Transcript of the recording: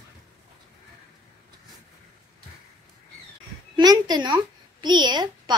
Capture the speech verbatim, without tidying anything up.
Maintenant, pliez.